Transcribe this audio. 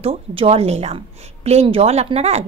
জল নিলাম। প্লেন জল আপনারা